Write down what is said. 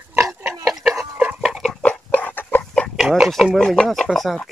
No a to s ním budeme dělat s prasátkem.